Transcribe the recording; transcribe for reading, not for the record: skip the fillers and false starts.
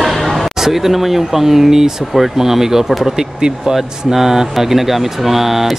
So ito naman yung pang knee support mga amigo, protective pads na ginagamit sa mga